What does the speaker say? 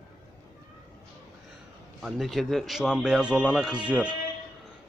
Anne kedi şu an beyaz olana kızıyor.